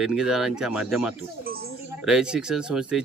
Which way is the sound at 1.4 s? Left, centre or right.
Right.